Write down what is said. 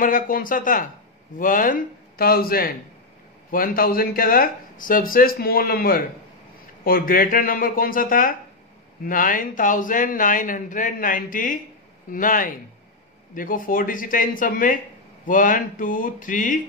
का कौन सा था? 1000। 1000 क्या था? सबसे स्मॉल नंबर। और ग्रेटर नंबर कौन सा था? 9999। देखो 4 डिजिट है इन सब में, 1 2 3।